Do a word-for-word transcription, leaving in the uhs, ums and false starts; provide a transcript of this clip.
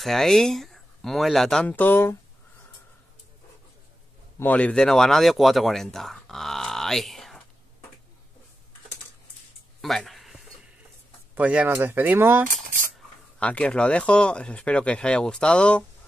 Ahí, muela tanto. Molibdeno vanadio cuatrocientos cuarenta. Ahí. Bueno, pues ya nos despedimos. Aquí os lo dejo. Espero que os haya gustado.